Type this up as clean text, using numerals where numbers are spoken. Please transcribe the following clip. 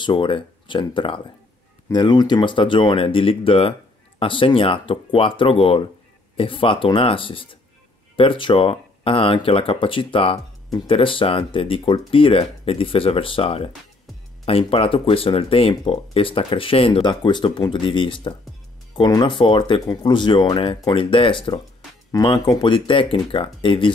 Centrale. Nell'ultima stagione di Ligue 2 ha segnato 4 gol e fatto un assist, perciò ha anche la capacità interessante di colpire le difese avversarie. Ha imparato questo nel tempo e sta crescendo da questo punto di vista, con una forte conclusione con il destro. Manca un po' di tecnica e